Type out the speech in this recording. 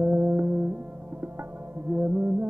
Jamuna.